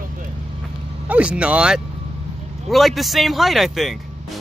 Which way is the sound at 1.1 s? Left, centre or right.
Centre.